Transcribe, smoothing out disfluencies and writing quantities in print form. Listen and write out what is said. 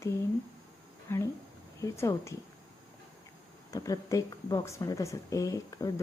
तीन आणि ही चौथी. तर प्रत्येक बॉक्समध्ये तसंच एक.